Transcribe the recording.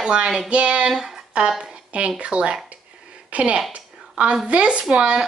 Line again, up and connect. On this one,